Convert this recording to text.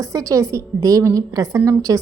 చేసి దేవిని ప్రసన్నం.